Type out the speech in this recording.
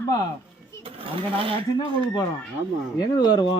அங்கே நாங்கள் அடிச்சுன்னா கொடுக்க போகிறோம். ஆமாம். எங்கே வருவோம்?